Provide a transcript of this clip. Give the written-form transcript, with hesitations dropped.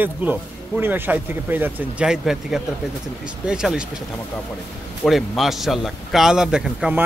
ড্রেসগুলো পূর্ণিমার শাড়ি থেকে পেয়ে যাচ্ছেন, জাহিদ ভাই থেকে আপনারা পেয়ে যাচ্ছেন স্পেশাল স্পেশাল ধামাকা অফারে। ওরে মাশাআল্লাহ, কালার দেখেন।